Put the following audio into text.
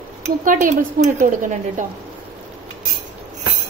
3/4 table spoon ഇട്ട് കൊടുക്കുന്നുണ്ട് കേട്ടോ.